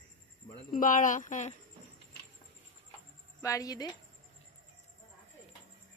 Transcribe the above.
বাড়া, হ্যাঁ, বাড়িয়ে দে।